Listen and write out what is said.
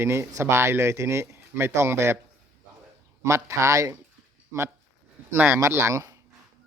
ทีนี้สบายเลยทีนี้ไม่ต้องแบบ มัดท้าย มัด หน้ามัดหลัง